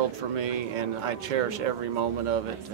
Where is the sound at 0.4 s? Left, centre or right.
Right.